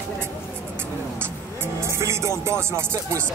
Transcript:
Philly don't dance and I step with.